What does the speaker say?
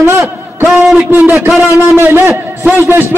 Kanun hükmünde kararnameyle sözleşme.